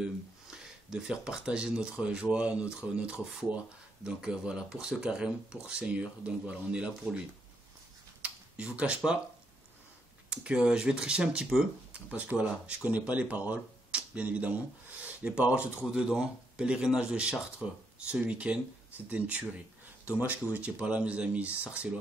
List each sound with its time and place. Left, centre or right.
0.5 s speech: centre
8.2 s speech: centre
10.3 s speech: centre